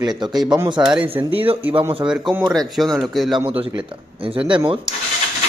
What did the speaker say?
Ok, vamos a dar encendido y vamos a ver cómo reacciona lo que es la motocicleta. Encendemos.